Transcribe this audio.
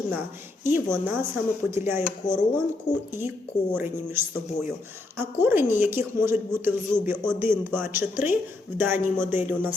І вона саме поділяє коронку і корені між собою. А корені, яких можуть бути в зубі 1, 2 чи 3, в даній моделі у нас.